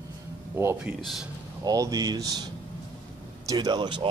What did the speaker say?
Wall piece. All these. Dude, that looks